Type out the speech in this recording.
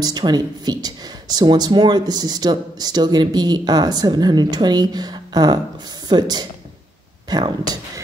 20 feet. So once more, this is still going to be 720 foot pound.